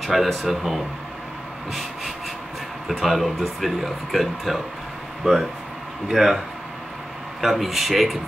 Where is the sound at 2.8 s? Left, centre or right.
Centre.